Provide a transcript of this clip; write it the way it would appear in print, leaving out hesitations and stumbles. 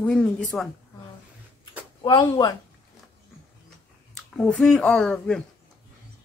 Win me this one. 1-1. We'll finish all of them.